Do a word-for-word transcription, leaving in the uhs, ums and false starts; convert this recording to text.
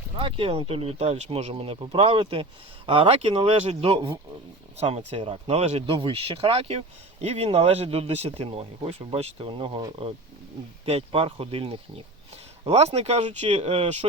Раки, Анатолій Віталійович може мене поправити. А раки належать до в- саме цей рак належить до вищих раків, і він належить до десятиногих. Ось ви бачите, у нього п'ять пар ходильних ніг. Власне кажучи, е, що